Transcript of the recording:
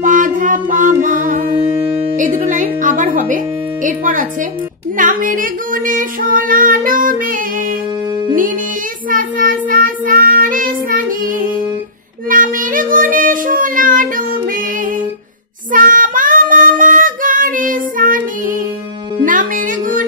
পা ধা পা মা, এই দুটো লাইন আবার হবে। এরপর আছে নামের গুণে সোনা ডোবে নিনি সা সা সা সা রে সা নি, নামের গুণে সোনা ডোবে সা মা মা মা গা রে সা নি, নামের গুণে।